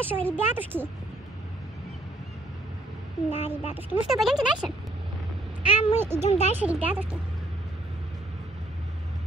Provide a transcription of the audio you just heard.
Ребятушки. Да, ребятушки. Ну что, пойдемте дальше? А мы идем дальше, ребятушки.